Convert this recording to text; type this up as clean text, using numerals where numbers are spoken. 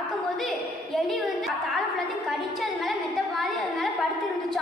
பார்க்கும்போது எலி வந்து தாழை ஃபுல்லாத்தையும் கடிச்சு அது மேலே மெத்த மாதிரி அது மேலே படுத்து இருந்துச்சாம்.